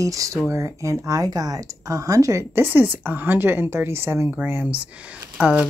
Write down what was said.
Store, and I got 100. This is 137 grams of